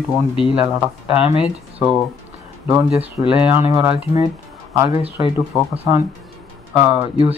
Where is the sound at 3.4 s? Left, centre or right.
Centre.